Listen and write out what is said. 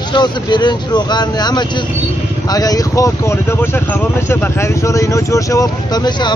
برنج، روغن، همه چیز اگر این خاک آلوده باشه خراب می‌شه. بخیر ان اینا جور شه و پخته می‌شه.